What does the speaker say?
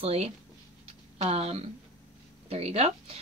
There you go.